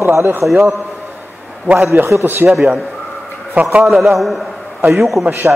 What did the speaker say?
عليه خياط، واحد بيخيط الثياب يعني، فقال له: أيكم الشعبي؟